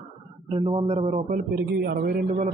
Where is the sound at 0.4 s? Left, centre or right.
Right.